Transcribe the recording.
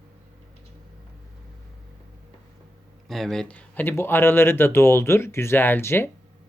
Evet. Hadi bu araları da doldur güzelce.